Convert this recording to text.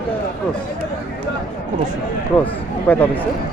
Cross. Cross. কয় দাঁত হয়েছে?